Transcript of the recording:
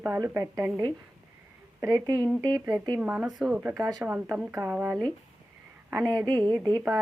దీపాలు పెట్టండి. ప్రతి ఇంటి ప్రతి మనసు ప్రకాశవంతం కావాలి అనేది.